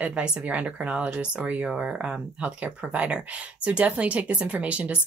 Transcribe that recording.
advice of your endocrinologist or your healthcare provider. So definitely take this information, discuss